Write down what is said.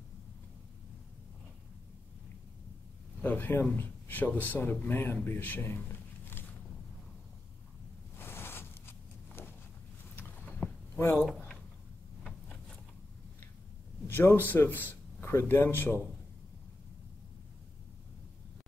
Of him shall the Son of Man be ashamed. Well, Joseph's credential